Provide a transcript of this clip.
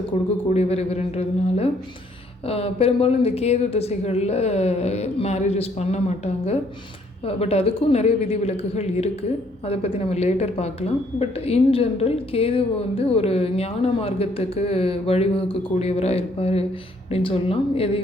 கொடுக்கக்கூடியவர் இவருன்றதுனால பெரும்பாலும் இந்த கேது திசைகளில் மேரேஜஸ் பண்ண மாட்டாங்க. பட் அதுக்கும் நிறைய விதி விலக்குகள் இருக்குது. அதை பற்றி நம்ம லேட்டர் பார்க்கலாம். But in general Ketu வந்து ஒரு ஞான மார்க்கத்துக்கு வழிவகுக்கக்கூடியவராக இருப்பார் அப்படின்னு சொல்லலாம். எதை.